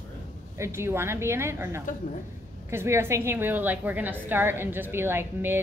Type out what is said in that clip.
Or do you want to be in it or no? Doesn't matter. Because we were thinking we were like, we're gonna start and just be like mid.